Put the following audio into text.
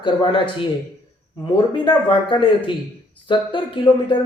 કરવાના છીએ. મોરબીના વાંકાનેરથી 17 કિલોમીટર.